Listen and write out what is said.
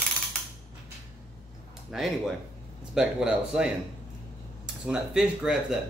Now anyway, it's back to what I was saying. So when that fish grabs that